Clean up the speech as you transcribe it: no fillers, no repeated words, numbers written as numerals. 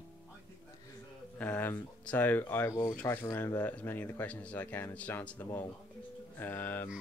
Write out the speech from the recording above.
So I will try to remember as many of the questions as I can and just answer them all.